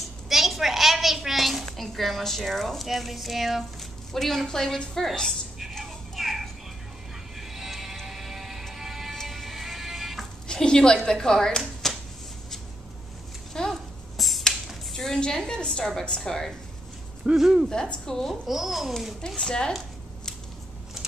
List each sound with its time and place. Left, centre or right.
0.3 s a sound: centre
4.1 s a woman's voice: centre
5.6 s music: centre
10.5 s a child's voice: centre
13.5 s a sound: centre
14.9 s a woman's voice: centre
17.4 s speech: centre
17.6 s a woman's voice: centre
18.5 s a child's voice: centre
19.2 s a woman's voice: centre